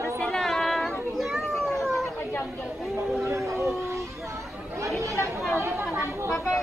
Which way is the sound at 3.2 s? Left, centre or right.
Right.